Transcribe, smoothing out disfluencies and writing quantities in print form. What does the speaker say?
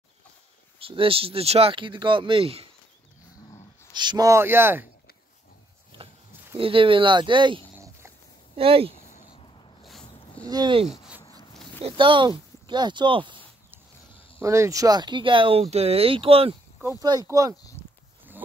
So this is the trackie that got me. Smart, yeah. What you doing, lad, eh? Hey? What you doing? Get down. Get off. My new trackie, get all dirty. Go on. Go play, go on.